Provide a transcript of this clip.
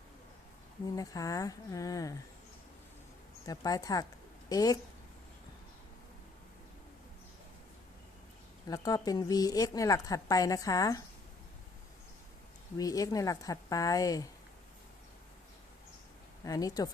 นี่นะคะ ต่อไปถัก x แล้วก็เป็น vx ในหลักถัดไปนะคะ vx ในหลักถัดไป อันนี้จบ